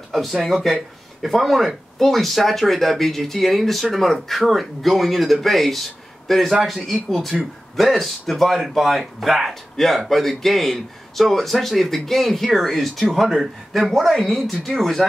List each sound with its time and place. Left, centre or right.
0.1 s speech: centre